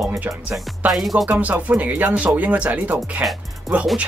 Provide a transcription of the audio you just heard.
嘅象徵。第二個咁受歡迎嘅因素，應該就係呢套劇會好。